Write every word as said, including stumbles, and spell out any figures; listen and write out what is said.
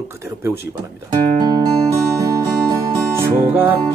그대로 배우시기 바랍니다. 조각.